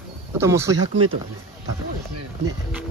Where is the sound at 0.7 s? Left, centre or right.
Right.